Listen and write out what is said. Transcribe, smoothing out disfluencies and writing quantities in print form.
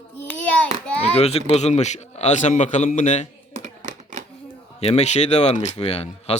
Gözlük bozulmuş. Al sen bakalım, bu ne? Yemek şeyi de varmış bu yani.